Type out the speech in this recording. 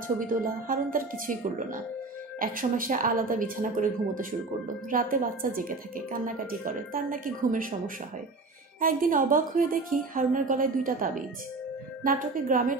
ছবি তোলা, হারুন তার কিছুই করলো না। একসময় সে আলাদা বিছানা করে ঘুমোতে শুরু করলো। রাতে বাচ্চা জেগে থাকে, কান্নাকাটি করে, তার নাকি ঘুমের সমস্যা হয়। একদিন অবাক হয়ে দেখি হারুনের গলায় দুইটা তাবিজ। নাটকে গ্রামের।